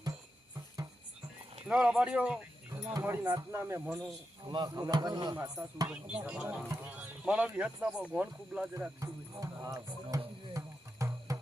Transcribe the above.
લો રબારીઓ, મારી નાતના મહેમાનો, માતા છું ભાઈ. મારા વિહતના ભગવાન ખૂબ લાજ રાખશું ભાઈ.